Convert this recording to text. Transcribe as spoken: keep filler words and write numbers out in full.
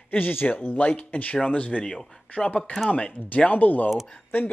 is just hit like and share on this video. Drop a comment down below, then go.